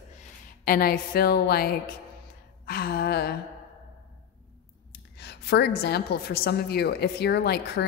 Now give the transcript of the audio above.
And I feel like, for example, for some of you, if you're like